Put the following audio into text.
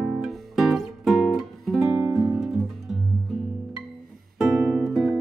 (no speech)